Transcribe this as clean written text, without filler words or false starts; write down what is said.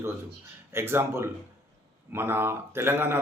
ఈరోజు ఎగ్జాంపుల్ మన తెలంగాణ.